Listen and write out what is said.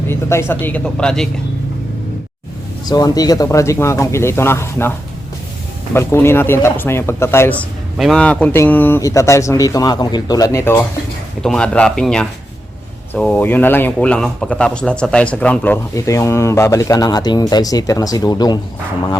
Dito tayo sa Tigato Project. So ang Tigato Project, mga kamukil, ito na, no? Balkony natin, tapos na yung pagta-tiles. May mga kunting itatiles lang dito, mga kamukil, tulad nito. Itong mga dropping niya. So yun na lang yung kulang, no? Pagkatapos lahat sa tiles sa ground floor, ito yung babalikan ng ating tile setter na si Dudong. Yung mga